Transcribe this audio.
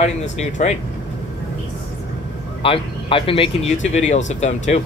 Riding this new train. I've been making YouTube videos of them too.